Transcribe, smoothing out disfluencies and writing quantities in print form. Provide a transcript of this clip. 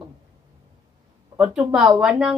O tumawa ng.